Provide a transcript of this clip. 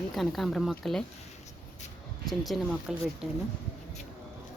కనకాంబరం మొక్కలే, చిన్న చిన్న మొక్కలు పెట్టాను.